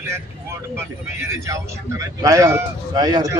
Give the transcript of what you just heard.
पण तुम्ही येण्याची आवश्यकता नाही. काय हरकत.